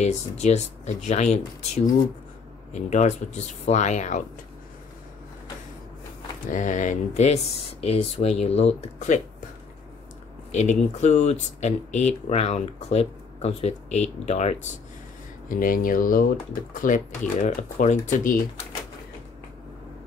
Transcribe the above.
Is just a giant tube and darts would just fly out. And this is where you load the clip. It includes an 8-round clip, comes with 8 darts, and then you load the clip here according to the